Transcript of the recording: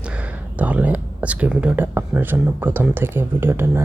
তাহলে আজকের ভিডিওটা আপনার জন্য। প্রথম থেকে ভিডিওটা না।